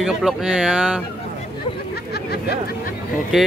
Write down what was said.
Ngevlognya ya. Oke.